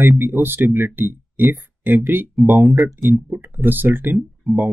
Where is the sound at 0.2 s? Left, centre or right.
Right.